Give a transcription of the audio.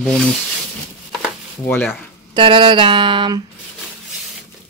Бонус. Вуаля. Та-да-да-дам.